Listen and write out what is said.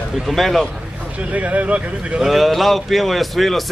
Preko mailov. Lav pivo je osvojilo.